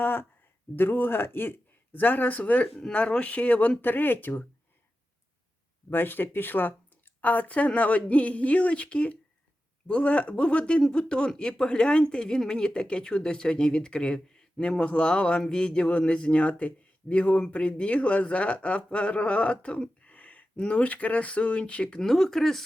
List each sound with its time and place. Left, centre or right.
0.0 s a man's voice: left
5.9 s a man's voice: left; by 22.6 s centre